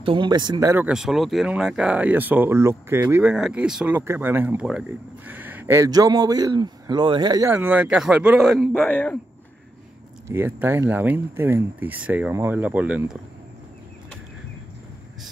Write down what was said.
Esto es un vecindario que solo tiene una calle. Son los que viven aquí son los que manejan por aquí. El Yomóvil lo dejé allá en el cajo del brother, vaya. Y esta es la 2026. Vamos a verla por dentro.